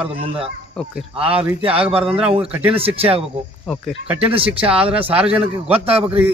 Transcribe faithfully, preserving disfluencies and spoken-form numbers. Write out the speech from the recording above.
ಮುಂದೆ ಓಕೆ. ಆ ರೀತಿ ಆಗಬಾರ್ದಂದ್ರೆ ಅವ್ಗೆ ಕಠಿಣ ಶಿಕ್ಷೆ ಆಗಬೇಕು. ಓಕೆ. ಕಠಿಣ ಶಿಕ್ಷೆ ಆದ್ರೆ ಸಾರ್ವಜನಿಕ ಗೊತ್ತಾಗ್ಬೇಕ್ರಿ.